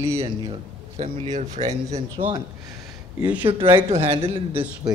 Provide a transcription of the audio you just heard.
And your familiar friends and so on. You should try to handle it this way.